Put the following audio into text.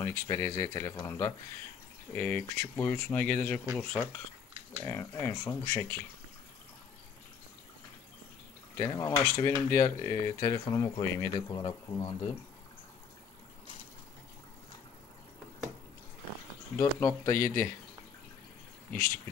Xperia Z telefonumda. Küçük boyutuna gelecek olursak en son bu şekil. Deneme amaçlı benim diğer telefonumu koyayım, yedek olarak kullandığım. 4.7 inçlik bir